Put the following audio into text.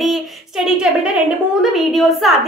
Study ടേബിളിന്റെ 2-3 videos.